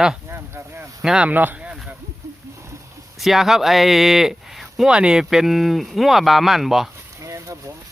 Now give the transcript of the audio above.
งามครับงาม งามเนาะ งามครับ เสียครับไอ้งัวนี่เป็นงัวบามันบ่ แม่นครับผม